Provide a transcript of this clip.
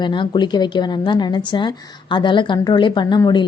வேணாம், குளிக்க வைக்க வேணாம்னு தான் நினச்சேன். அதால் கண்ட்ரோலே பண்ண முடியல.